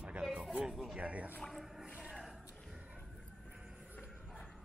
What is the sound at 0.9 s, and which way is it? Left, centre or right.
Speech, right.